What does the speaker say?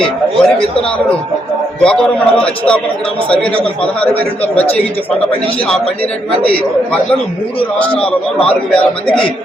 వరి విత్తనాలను గోకవరం మండలం అచ్యుతాపురం గ్రామ సర్వే నెంబర్ 16/2లో ప్రత్యేకించి పంట పండించి ఆ పండినటువంటి వడ్లను 3 రాష్ట్రాలలో 4000 మందికి